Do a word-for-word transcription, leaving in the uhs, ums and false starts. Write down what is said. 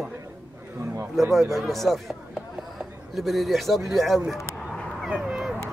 لا باي باي صافي. البريري حساب اللي يعاونه.